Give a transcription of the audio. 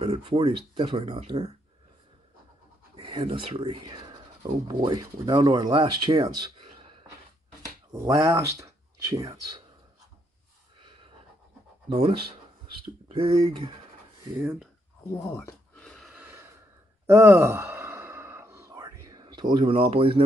Bet at 40 is definitely not there. And a 3. Oh boy, we're down to our last chance. Last chance. Bonus, stupid pig, and a wallet. Oh, Lordy. I told you Monopoly's never.